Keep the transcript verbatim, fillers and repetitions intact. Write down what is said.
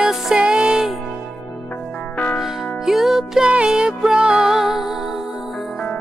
Say you play it wrong.